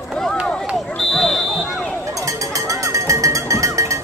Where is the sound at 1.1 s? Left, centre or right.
Centre.